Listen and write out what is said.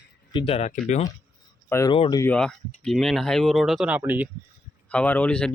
પીધા રાખે બે હું. પછી રોડ ગયો, આ જે main highway road હતો ને આપણી સવારે ઓલી સાઈડ.